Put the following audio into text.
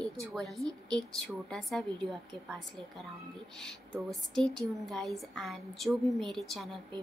वही एक छोटा सा वीडियो आपके पास लेकर आऊँगी। तो stay tune guys, and जो भी मेरे चैनल पे।